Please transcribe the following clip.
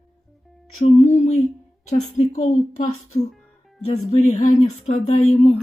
Чому ми часникову пасту для зберігання складаємо?